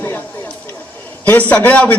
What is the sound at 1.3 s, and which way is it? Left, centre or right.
Speech, centre.